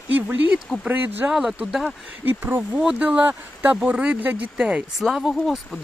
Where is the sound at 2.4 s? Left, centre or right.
Right.